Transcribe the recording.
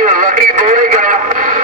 Lucky Borrego.